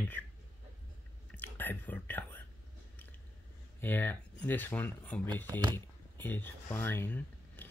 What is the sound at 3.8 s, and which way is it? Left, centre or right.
Speech, centre.